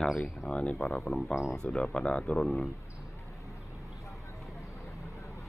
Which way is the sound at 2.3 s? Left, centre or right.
Centre.